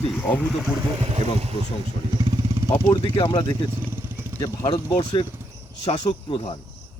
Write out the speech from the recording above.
অভূতপূর্ব এবং প্রশংসনীয়। অপরদিকে আমরা দেখেছি যে ভারতবর্ষের শাসক প্রধান।